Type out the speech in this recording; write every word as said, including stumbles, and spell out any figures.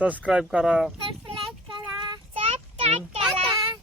Subscribe करा. Subscribe करा. Subscribe करा.